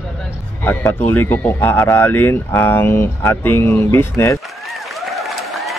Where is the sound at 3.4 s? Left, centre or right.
Left.